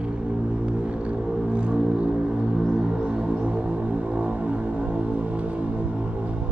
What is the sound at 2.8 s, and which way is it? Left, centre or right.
Music, right.